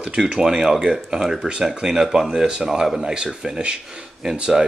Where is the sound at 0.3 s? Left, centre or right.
Centre.